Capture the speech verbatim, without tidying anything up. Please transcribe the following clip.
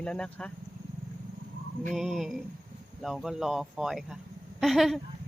แล้วนะคะ นี่ เราก็รอคอยค่ะ